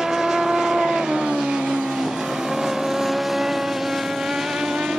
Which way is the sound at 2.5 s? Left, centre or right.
Centre.